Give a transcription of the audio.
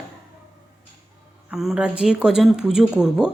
আমরা যে কজন পুজো করব।